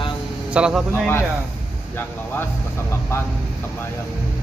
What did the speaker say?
Salah satunya ini ya. Yang lawas 08 sama yang.